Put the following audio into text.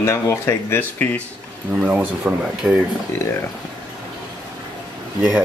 And then we'll take this piece. Remember that was in front of that cave. Yeah. Yeah,